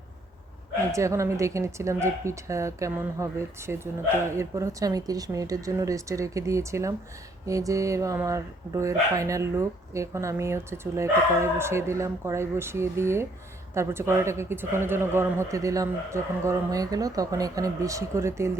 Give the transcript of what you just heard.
এই যে এখন আমি দেখে নিচ্ছিলাম যে পিঠা কেমন হবে সেজন্য। তো এরপর হচ্ছে আমি 30 মিনিটের জন্য রেস্টে রেখে দিয়েছিলাম। এই যে আমার ডোয়ের ফাইনাল লুক। এখন আমি হচ্ছে চুলায় একটা কড়াই বসিয়ে দিলাম। কড়াই বসিয়ে দিয়ে তারপর হচ্ছে কড়াইটাকে কিছুক্ষণের জন্য গরম হতে দিলাম। যখন গরম হয়ে গেল তখন এখানে বেশি করে তেল।